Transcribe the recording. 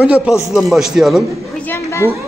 Önce pastadan başlayalım. Hocam ben